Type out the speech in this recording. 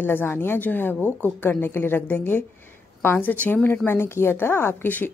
Lasagne जो है वो कुक करने के लिए रख देंगे। 5 से 6 मिनट मैंने किया था। आपकी